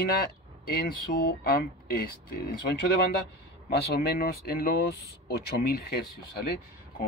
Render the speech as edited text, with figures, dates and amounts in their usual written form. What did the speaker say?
En su ancho de banda más o menos en los 8000 hercios, ¿sale? Como